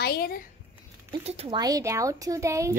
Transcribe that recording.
Is it white out today?